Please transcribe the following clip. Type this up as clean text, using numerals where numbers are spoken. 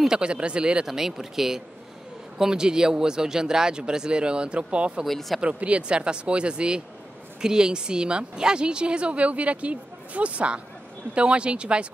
Muita coisa brasileira também, porque, como diria o Oswald de Andrade, o brasileiro é um antropófago, ele se apropria de certas coisas e cria em cima. E a gente resolveu vir aqui fuçar. Então a gente vai.